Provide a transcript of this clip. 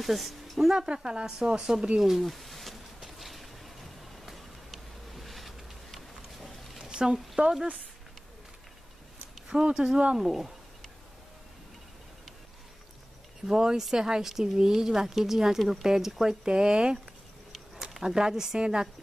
Não dá para falar só sobre uma. São todas frutos do amor. Vou encerrar este vídeo aqui diante do pé de coité, agradecendo a